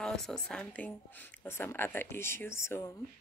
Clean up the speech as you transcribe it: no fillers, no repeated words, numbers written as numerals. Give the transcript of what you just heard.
House or something or some other issues. So.